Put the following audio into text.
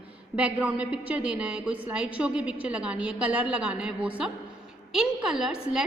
Background में picture देना है, कोई स्लाइड शो की पिक्चर लगानी है, कलर लगाना है, वो सब। In colours.